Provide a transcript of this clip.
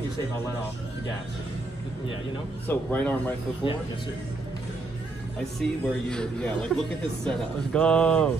You say if I let off the gas. Yeah, you know? So right arm, right foot forward? Yeah, yes, sir. I see where you're, yeah, like look at his setup. Let's go.